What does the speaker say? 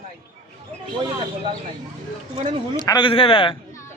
আরো কিছু খাইবে?